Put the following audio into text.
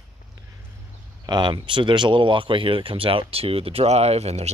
So there's a little walkway here that comes out to the drive, and there's